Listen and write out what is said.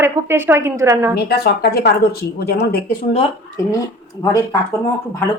খুব টেস্ট হয় কিন্তু রান্না। মেয়েটা সব কাজে পারদর্শী। ও যেমন দেখতে সুন্দর, তেমনি ঘরের কাজকর্ম খুব ভালো।